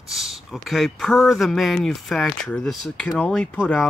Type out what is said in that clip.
Okay, per the manufacturer, this can only put out